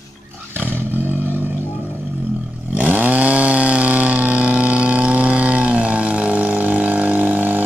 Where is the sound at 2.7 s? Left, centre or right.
Right.